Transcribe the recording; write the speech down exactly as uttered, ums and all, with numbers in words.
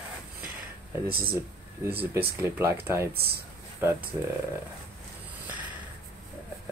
Uh, this is a, this is basically black tights, but uh,